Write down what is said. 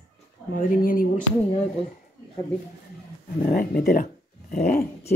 Madre mía, ni bolsa ni nada de todo. Fíjate. A ver, métela. ¿Eh? Sí.